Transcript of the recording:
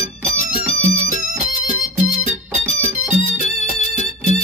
(no speech)